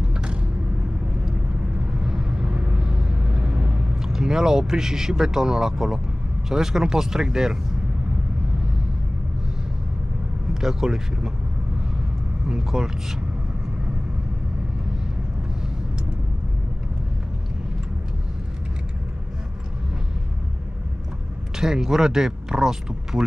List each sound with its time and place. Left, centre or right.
0.1 s vehicle: right
2.0 s vehicle: centre
6.5 s speech: centre
10.5 s speech: centre
12.4 s speech: centre
21.5 s speech: centre